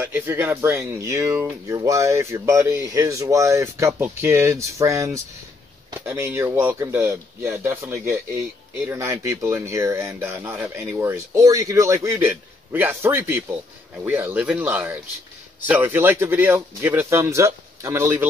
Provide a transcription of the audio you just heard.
But if you're going to bring you, your wife, your buddy, his wife, couple kids, friends, I mean, you're welcome to, yeah, definitely get eight or nine people in here and not have any worries. Or you can do it like we did. We got 3 people, and we are living large. So if you like the video, give it a thumbs up. I'm going to leave a